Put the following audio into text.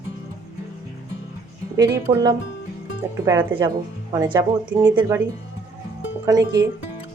বেরিয়ে পড়লাম, একটু বেড়াতে যাব, মানে যাব তিন্নিদের বাড়ি। ওখানে গিয়ে।